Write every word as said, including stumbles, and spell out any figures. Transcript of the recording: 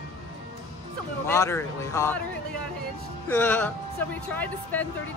It's a little bit. Moderately, huh? Moderately unhinged. So we tried to spend thirty.